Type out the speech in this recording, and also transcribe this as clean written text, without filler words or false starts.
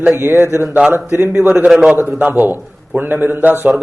ஏது இருந்தாலும் திரும்பி வருகிற லோகத்துக்கு தான் போவோம். புண்ணியம் இருந்தா சொர்க்க.